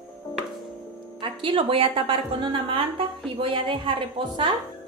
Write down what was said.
Aquí lo voy a tapar con una manta y voy a dejar reposar.